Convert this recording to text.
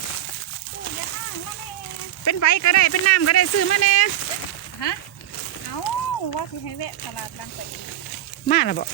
เป็นใบก็ได้เป็นน้ำก็ได้ซื้อมาแน่ ฮะ เอาว่าสิให้แวะตลาดลังไปอีก มาแล้วบ่